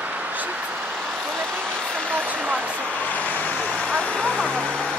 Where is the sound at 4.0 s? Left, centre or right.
Left.